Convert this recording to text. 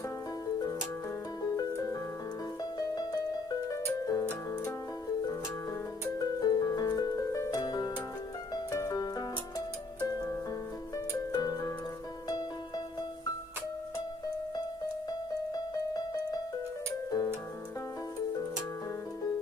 (no speech)